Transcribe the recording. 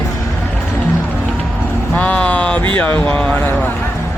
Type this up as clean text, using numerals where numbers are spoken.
ဟာပြီးရပဲကွာအဲ့ဒါတော့။